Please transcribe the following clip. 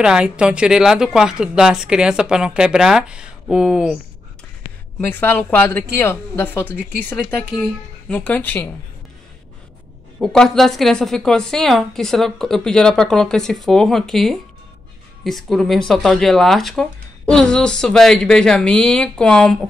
Então, tirei lá do quarto das crianças para não quebrar o... Como é que fala? O quadro aqui, ó, da foto de Kisla, tá aqui no cantinho. O quarto das crianças ficou assim, ó. Kisla, eu pedi ela para colocar esse forro aqui. Escuro mesmo, só tal de elástico. Os ursos velhos de Benjamin com